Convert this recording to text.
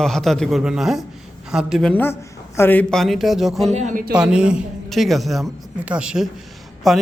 হাতাহাতি করবেন না, হ্যাঁ, হাত দিবেন না। আর এই পানিটা যখন পানি, ঠিক আছে, আপনি কাজ শেষ। পানি।